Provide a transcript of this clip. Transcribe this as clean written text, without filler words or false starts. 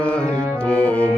তোমা।